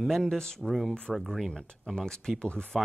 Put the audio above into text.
Tremendous room for agreement amongst people who find.